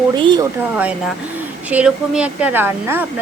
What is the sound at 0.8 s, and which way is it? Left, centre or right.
Speech, centre.